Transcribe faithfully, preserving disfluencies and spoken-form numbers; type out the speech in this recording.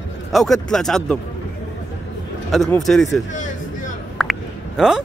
أو كتطلع تعضم هذوك المفترسات. ها.